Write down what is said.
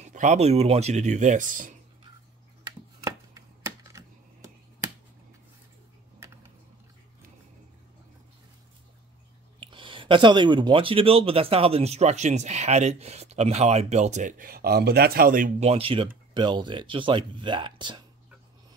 Probably would want you to do this. That's how they would want you to build, but that's not how the instructions had it, how I built it. But that's how they want you to build it, just like that.